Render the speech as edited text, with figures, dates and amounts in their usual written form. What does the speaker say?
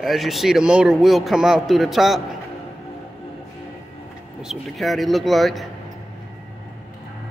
As you see, the motor will come out through the top. This is what the caddy look like.